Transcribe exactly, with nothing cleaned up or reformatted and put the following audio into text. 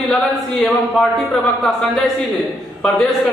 ललन सिंह एवं पार्टी प्रवक्ता संजय सिंह ने प्रदेश।